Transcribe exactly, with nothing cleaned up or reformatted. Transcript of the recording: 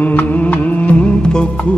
පොකු.